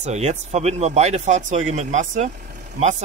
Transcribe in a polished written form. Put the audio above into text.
Jetzt verbinden wir beide Fahrzeuge mit Masse. Masse.